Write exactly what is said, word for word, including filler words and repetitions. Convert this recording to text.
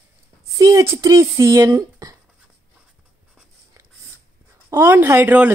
C H three C N on hydrolysis.